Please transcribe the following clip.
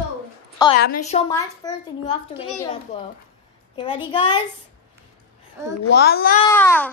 Alright, I'm gonna show mine first and you have to rate it as well. Okay, ready guys? Okay. Voila!